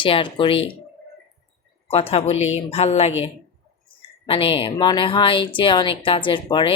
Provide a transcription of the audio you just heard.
Share করি, কথা বলি, ভাল লাগে। মানে মনে হয় যে অনেক কাজের পরে।